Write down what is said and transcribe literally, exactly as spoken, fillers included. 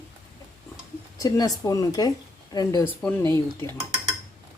சின்ன ஸ்பூனுக்கு ரெண்டு ஸ்பூன் நெய் ஊற்றிடுங்க.